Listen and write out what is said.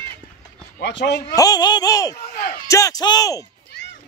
Watch home. Home, home, home! Jack's home!